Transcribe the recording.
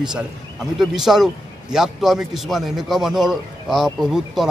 বিচাৰে। আমিতো বিচাৰোঁ, ইয়াততো আমি কিছুমান এনেকুৱা মানুহৰ প্ৰভুত্ব।